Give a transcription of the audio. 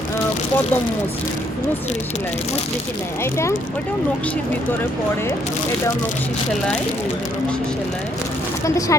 কদম মুসরি, মুসরি সেলাই। মুসরি সেলাই। এটা? ওটাও নকশির ভিতরে পড়ে, এটাও নকশি সেলাই, এই যে নকশি সেলাই। আপনাদের।